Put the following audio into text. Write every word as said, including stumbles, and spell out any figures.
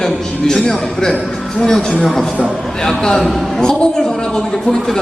진우 형, 그래. 승훈이 형, 진우 형 갑시다. 약간 허공을 바라보는 게 포인트가.